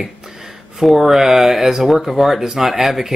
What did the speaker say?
For as a work of art does not advocate